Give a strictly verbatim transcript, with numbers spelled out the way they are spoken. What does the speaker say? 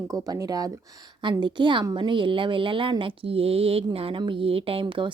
ఇంకో పని రాదు. అందుకే అమ్మను ఎల్లవెల్లలా నాకు ఏ ఏ జ్ఞానం ఏ టైంకి.